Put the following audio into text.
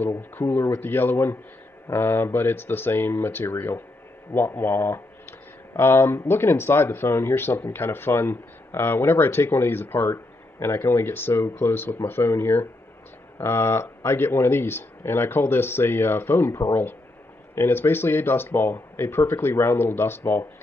Little cooler with the yellow one, but it's the same material. Wah wah. Looking inside the phone, here's something kind of fun. Whenever I take one of these apart, and I can only get so close with my phone here, I get one of these, and I call this a phone pearl. And it's basically a dust ball, a perfectly round little dust ball.